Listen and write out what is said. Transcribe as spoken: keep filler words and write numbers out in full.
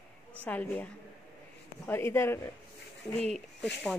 Salvia. और इधर भी कुछ पौधे।